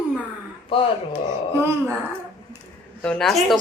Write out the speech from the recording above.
પર્વ. મમ્મા. તો નાસ્તો.